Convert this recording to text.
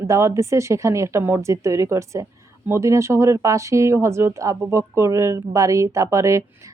দাওয়াত দিছে, সেখানেই একটা মসজিদ তৈরি করছে। মদিনা শহরের পাশেই হজরত আবু বক্করের বাড়ি, তারপরে।